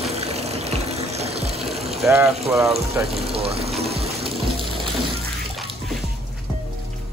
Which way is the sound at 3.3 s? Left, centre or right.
Right.